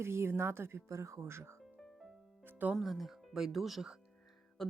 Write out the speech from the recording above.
Її в натовпі перехожих, втомлених, байдужих.